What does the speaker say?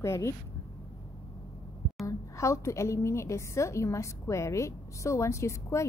Square it. How to eliminate the surd? You must square it. So once you square,